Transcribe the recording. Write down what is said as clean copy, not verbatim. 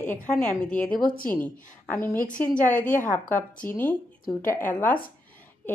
এখানে আমি দিয়ে দেব চিনি। আমি মিক্সিং জারে দিয়ে হাফ কাপ চিনি, দুটা এলাচ।